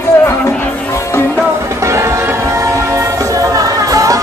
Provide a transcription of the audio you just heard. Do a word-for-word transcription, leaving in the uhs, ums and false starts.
You know.